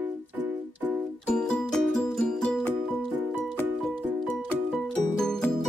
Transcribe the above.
(no speech)